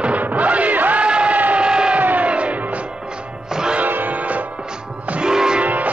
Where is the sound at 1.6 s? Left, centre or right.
Centre.